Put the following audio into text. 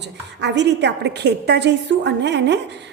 આવી રીતે આપણે ખેંચતા જઈશું અને એને.